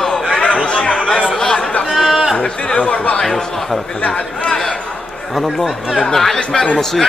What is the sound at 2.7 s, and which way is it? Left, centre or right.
Speech, left.